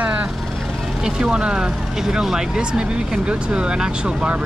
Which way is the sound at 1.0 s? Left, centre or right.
Centre.